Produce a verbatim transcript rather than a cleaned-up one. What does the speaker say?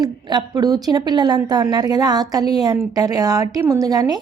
అప్పుడు చిన్నపిల్లలంతా ఉన్నారు కదా, ఆకలి అంటారు కాబట్టి ముందుగానే.